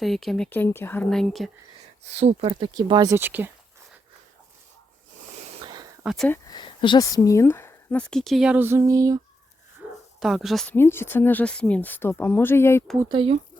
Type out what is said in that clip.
Яке м'якеньке, гарненьке. Супер такі базічки. А це жасмін, наскільки я розумію. Так, жасмін чи це не жасмін? Стоп, а може, я й путаю?